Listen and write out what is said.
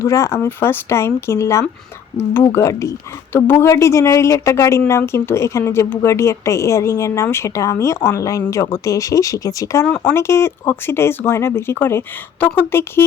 বন্ধুরা, আমি first time কিনলাম বুগাটি। তো বুগাটি জেনারেলি একটা গাড়ির নাম, কিন্তু এখানে যে বুগাটি একটা ইয়াররিংয়ের নাম, সেটা আমি অনলাইন জগতে এসেই শিখেছি। কারণ অনেকে অক্সিডাইজ গয়না বিক্রি করে, তখন দেখি।